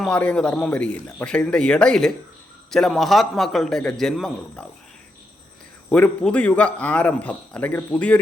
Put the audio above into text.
മാറി അങ്ങ് ധർമ്മം വരികയില്ല. പക്ഷേ ഇതിന്റെ ഇടയിൽ ചില മഹാത്മാക്കളുടെയൊക്കെ ജന്മങ്ങളുണ്ടാകും. ഒരു പുതുയുഗ ആരംഭം അല്ലെങ്കിൽ പുതിയൊരു